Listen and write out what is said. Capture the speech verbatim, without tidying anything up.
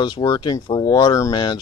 Was working for Waterman.